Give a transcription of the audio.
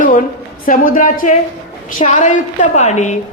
म्हणून समुद्राचे क्षारयुक्त पाणी.